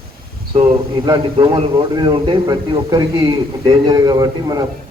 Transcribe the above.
So ఇలాంటి దోమలు road మీద ఉంటే ప్రతి ఒక్కరికి డేంజర్ కాబట్టి మన.